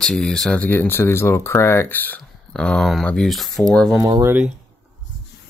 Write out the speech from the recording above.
Jeez, I have to get into these little cracks. I've used 4 of them already.